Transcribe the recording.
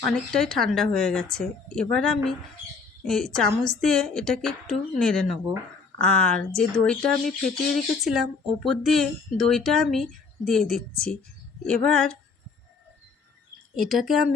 অনেকটাই ঠান্ডা হয়ে গেছে। এবার আমি এই চামচ দিয়ে এটাকে একটু নেড়ে নেব। আর যে দইটা আমি ফেটিয়ে রেখেছিলাম, ওপর দিয়ে দইটা আমি দিয়ে দিচ্ছি। এবার এটাকে আমি